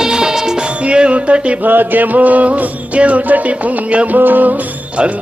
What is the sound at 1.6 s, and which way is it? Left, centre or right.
Music, right.